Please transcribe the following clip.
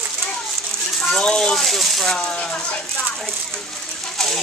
Roll surprise.